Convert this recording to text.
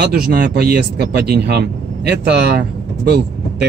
Радужная поездка по деньгам. Это был